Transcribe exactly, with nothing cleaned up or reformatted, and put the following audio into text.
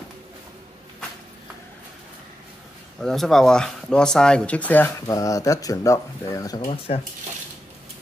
Và em sẽ vào đo size của chiếc xe và test chuyển động để cho các bác xem.